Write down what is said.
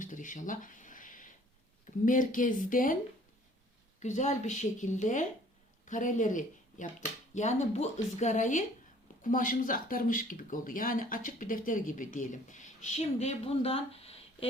İnşallah. Merkezden güzel bir şekilde kareleri yaptık. Yani bu ızgarayı kumaşımıza aktarmış gibi oldu. Yani açık bir defter gibi diyelim. Şimdi bundan.